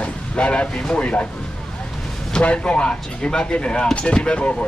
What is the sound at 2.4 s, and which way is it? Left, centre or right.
Speech, left.